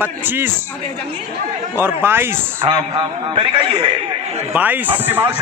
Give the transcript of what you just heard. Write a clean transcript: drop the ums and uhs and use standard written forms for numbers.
25 और 22। हाँ, तरीका ये है। 22। अब दिमाग।